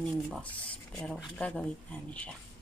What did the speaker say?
Boss. Pero gagawin namin siya.